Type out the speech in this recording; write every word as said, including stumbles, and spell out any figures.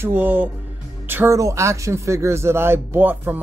Actual turtle action figures that I bought from